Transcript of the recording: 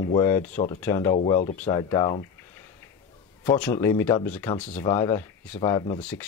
Word sort of turned our world upside down. Fortunately, my dad was a cancer survivor. He survived another 6